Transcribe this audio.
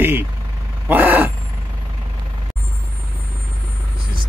Wow. This is